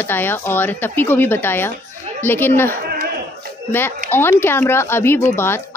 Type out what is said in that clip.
बताया और तप्पी को भी बताया, लेकिन मैं ऑन कैमरा अभी वो बात।